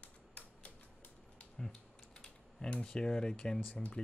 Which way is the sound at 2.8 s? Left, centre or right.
Centre.